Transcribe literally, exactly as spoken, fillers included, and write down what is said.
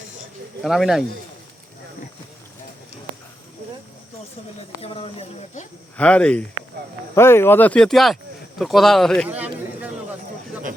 কারণ আমি নাই। হ্যাঁ রে, ওই অজয়, তুই তুই আয়, তোর কথা।